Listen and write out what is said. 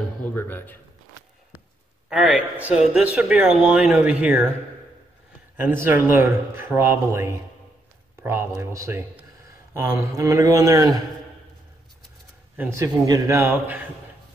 We'll be right back. All right, so this would be our line over here, and this is our load, probably, we'll see. I'm gonna go in there and see if we can get it out.